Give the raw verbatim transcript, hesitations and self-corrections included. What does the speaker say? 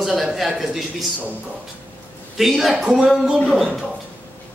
Az elem elkezd és visszaugat. Tényleg komolyan gondoltad?